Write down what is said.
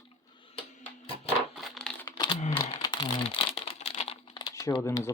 Ще один із.